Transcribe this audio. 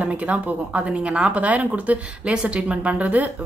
நிலைமைக்கு தான் போகும். அது நீங்கள் 40,000 கொடுத்து லேசர் ட்ரீட்மெண்ட் பண்ணுறது.